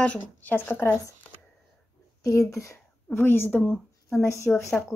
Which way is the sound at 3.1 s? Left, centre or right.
Left.